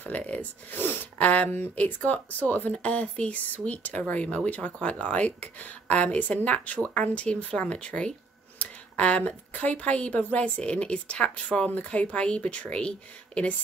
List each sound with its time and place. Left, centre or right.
0.0 s speech: left
0.7 s speech: left
1.1 s speech: left